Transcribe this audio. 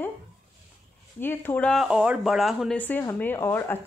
ये थोड़ा और बड़ा होने से हमें और अच्छा।